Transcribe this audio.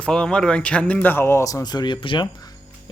Falan var. Ben kendim de hava asansörü yapacağım.